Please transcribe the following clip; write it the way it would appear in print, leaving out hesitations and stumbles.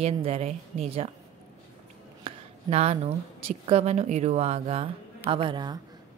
ಎಂದರೆ ನಿಜ. ನಾನು ಚಿಕ್ಕವನು ಇರುವಾಗ ಅವರ.